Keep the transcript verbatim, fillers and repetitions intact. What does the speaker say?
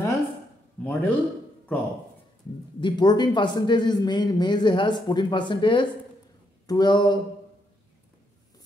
As model crop. The protein percentage is main maize has protein percentage twelve.